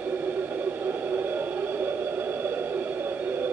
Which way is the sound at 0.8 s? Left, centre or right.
Right.